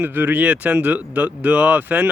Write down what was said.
Zürriyeten dıafen.